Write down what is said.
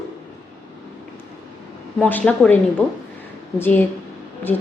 মশলা করে নিব, যে।